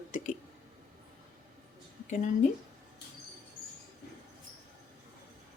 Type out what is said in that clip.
ఓకేనండి.